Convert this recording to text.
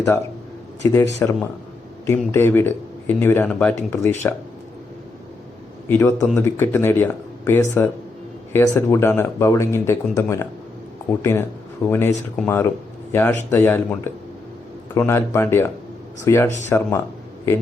Patidar, Jithesh Sharma, Tim David എന്നിവരാണ് batting പ്രതീക്ഷ. 21 wicket നേടിയ പേസർ ഹേസൽവുഡാണ് ബൗളിംഗിന്റെ കുന്തമുന. കൂട്ടിന് ഭുവനേശ്വർ കുമാറും യാഷ് ദയാലുമുണ്ട്. കൃണാൽ പാണ്ഡ്യ, സുയാഷ് ശർമ്മ.